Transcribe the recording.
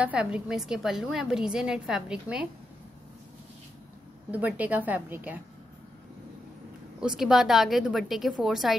Fabric में इसके पल्लू हैं, बरीजे नेट फैब्रिक में दुपट्टे का फैब्रिक है। उसके बाद आगे दुपट्टे के फोर साइड।